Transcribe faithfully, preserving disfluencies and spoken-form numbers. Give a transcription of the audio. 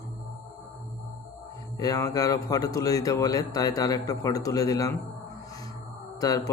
এ আমাকে আরও ফটো তুলে দিতে বলে, তাই তার একটা ফটো তুলে দিলাম। তারপর।